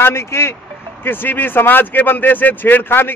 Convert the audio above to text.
की, किसी भी समाज के बंदे से छेड़खानी।